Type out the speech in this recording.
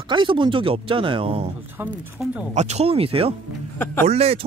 가까이서 본 적이 없잖아요. 저 처음 잡아봤어요. 아, 처음이세요? 원래.